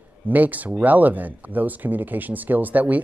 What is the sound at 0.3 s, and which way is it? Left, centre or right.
Speech, right.